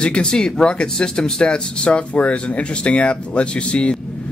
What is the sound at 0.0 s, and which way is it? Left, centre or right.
Speech, centre.